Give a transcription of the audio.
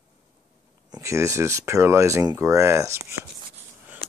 Okay, this is Paralyzing Grasp.